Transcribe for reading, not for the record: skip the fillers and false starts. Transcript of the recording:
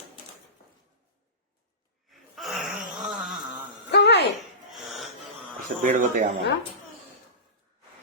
काय? असं बेडवत आहे आम्हाला. हा?